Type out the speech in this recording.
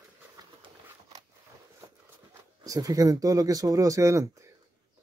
Se fijan en todo lo que sobró hacia adelante.